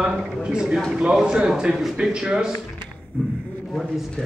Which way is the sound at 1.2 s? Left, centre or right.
Centre.